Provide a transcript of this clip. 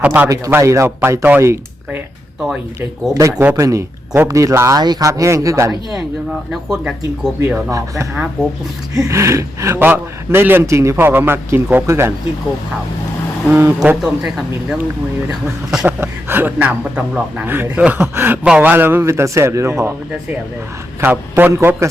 เอาปลาไปไว้แล้วไปต่ออีก ไปต่ออีกได้กบ ได้กบให้นี่ กบนี่หลายคักแห้งคือกัน หลายแห้งอยู่เนาะแนวคนอยากกินกบอยู่แล้วเนาะไปหากบ เพราะในเรื่องจริงนี่พ่อก็มักกินกบคือกัน กินกบเขา กบ ต้มใส่ขมิ้นเรื่องมือรดน้ำบ่ต้องหลอกหนังเลย บอกว่าแล้วมันเป็นตาแซ่บอยู่เนาะพ่อ เออมันจะเสียบเลย ครับปนกบก็